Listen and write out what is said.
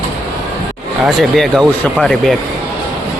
આ છે બેગ, આવું સફારી બેગ.